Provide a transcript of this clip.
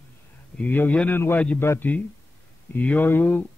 Yow yeneen waajibaat yi yooyu.